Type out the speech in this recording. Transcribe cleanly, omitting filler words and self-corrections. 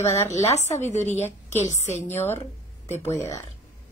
Va a dar la sabiduría que el Señor te puede dar.